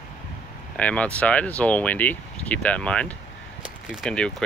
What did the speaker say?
I am outside, it's a little windy, just keep that in mind. He's gonna do a quick